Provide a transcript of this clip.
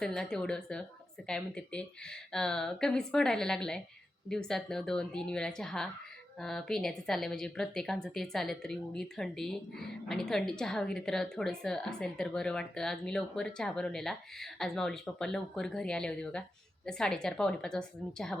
ना तेवढं असं असं काय म्हणते ते कमीच पडायला लागलं आहे. दिवसातनं 2-3 वेळा चहा पिण्याचं चाललं आहे, म्हणजे प्रत्येकांचं ते चाललं. तर एवढी थंडी आणि थंडी चहा वगैरे तर थोडंसं असेल तर बरं वाटतं. आज मी लवकर चहा बनवलेला. आज माऊलीचे पप्पा लवकर घरी आले होते बघा. 4:30 4:45 वाजता मी चहा.